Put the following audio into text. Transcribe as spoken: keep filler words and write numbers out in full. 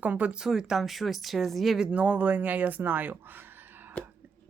Компенсують там щось через єВідновлення, я знаю.